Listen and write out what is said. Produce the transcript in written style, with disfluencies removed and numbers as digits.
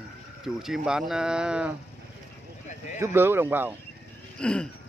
Chủ chim bán giúp đỡ đồng bào.